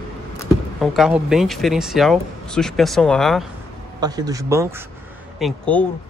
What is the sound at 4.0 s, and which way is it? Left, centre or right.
Speech, centre.